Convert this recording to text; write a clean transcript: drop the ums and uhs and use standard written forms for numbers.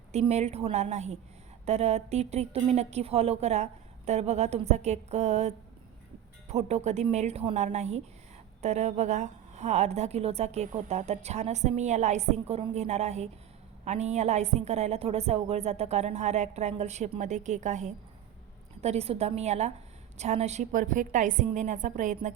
ती मेल्ट होणार नाही. तर ती ट्रिक तुम्ही नक्की फॉलो करा. तर बघा, तुमचा केक फोटो कधी मेल्ट होणार नाही. तर बघा, हा अर्धा किलोचा केक होता. तर छान असं मी याला आयसिंग करून घेणार आहे आणि याला आयसिंग करायला थोडंसं अवघड जातं, कारण हा रॅक ट्रायंगल शेपमध्ये केक आहे. तरीसुद्धा मी याला छान अशी परफेक्ट आयसिंग देण्याचा प्रयत्न.